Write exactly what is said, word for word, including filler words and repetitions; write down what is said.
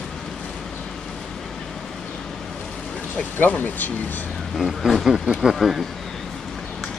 It's like government cheese.